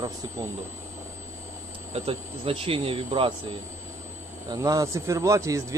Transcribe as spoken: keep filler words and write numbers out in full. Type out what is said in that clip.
В секунду. Это значение вибрации. На циферблате есть две.